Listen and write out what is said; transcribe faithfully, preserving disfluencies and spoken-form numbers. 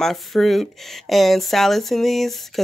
My fruit and salads in these.